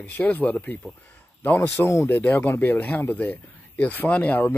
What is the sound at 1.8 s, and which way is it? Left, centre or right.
Speech, left.